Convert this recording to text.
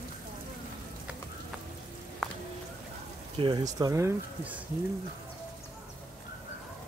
Aqui é restaurante, piscina.